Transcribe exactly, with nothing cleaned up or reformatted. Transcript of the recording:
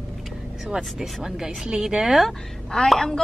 So what's this one, guys? Lidl. I am